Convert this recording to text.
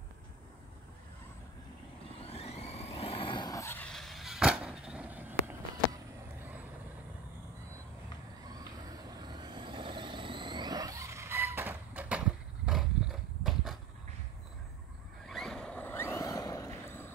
(no speech)